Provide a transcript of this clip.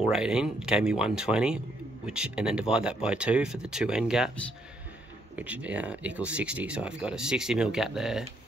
418 gave me 120, and then divide that by 2 for the two end gaps, which equals 60. So I've got a 60 mil gap there.